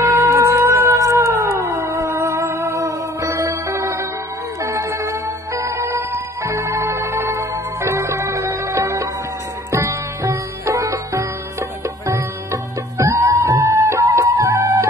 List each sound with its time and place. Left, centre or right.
0.2 s music: right
12.9 s music: right